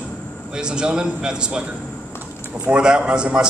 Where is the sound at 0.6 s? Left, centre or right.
Centre.